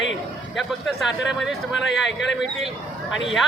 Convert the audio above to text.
या फक्त साताऱ्यामध्येच तुम्हाला या ऐकायला मिळतील आणि ह्या.